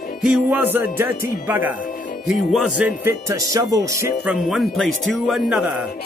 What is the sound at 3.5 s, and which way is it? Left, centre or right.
Music, centre.